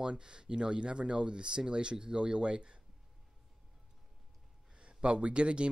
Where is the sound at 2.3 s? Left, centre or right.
Right.